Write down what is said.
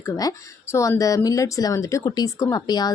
So அந்த மில்லட்ஸில் வந்துட்டு குட்டீஸ்க்கும் அப்பயாவது.